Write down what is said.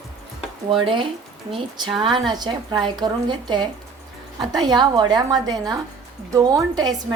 वडे मी छान असे फ्राय करून घेते. आता या वड्यामध्ये ना दोन टेस्ट.